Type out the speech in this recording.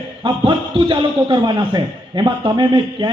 આ બધું જ આ લોકો કરવાના છે. એમાં તમે મેં ક્યાંય.